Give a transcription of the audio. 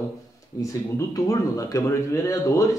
em segundo turno na Câmara de Vereadores.